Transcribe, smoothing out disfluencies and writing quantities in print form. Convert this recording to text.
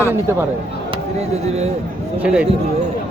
নিতে পারে। সেটাই তো।